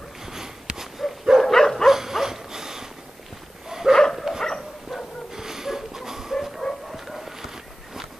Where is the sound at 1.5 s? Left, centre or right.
Centre.